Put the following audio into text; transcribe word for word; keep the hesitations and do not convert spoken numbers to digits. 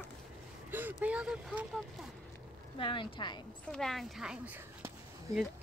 My other pump up there. Valentine's. For Valentine's. You